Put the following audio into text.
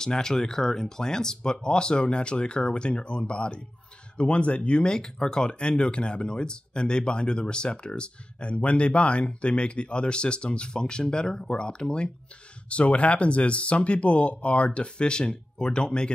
Naturally occur in plants, but also naturally occur within your own body. The ones that you make are called endocannabinoids, and they bind to the receptors. And when they bind, they make the other systems function better or optimally. So what happens is some people are deficient or don't make